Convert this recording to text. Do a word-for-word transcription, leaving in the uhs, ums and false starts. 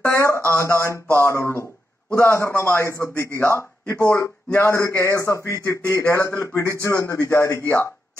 Retire ആകാൻ പാടുള്ളൂ. ഉദാഹരണമായി ശ്രദ്ധിക്കുക, ഇപ്പോൾ ഞാനൊരു K S F E ചിട്ടി ലേലത്തിൽ പിടിച്ചു എന്ന് വിചാരിക്കുക.